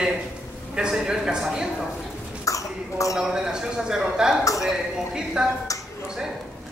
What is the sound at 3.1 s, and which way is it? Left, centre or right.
A man's voice, centre.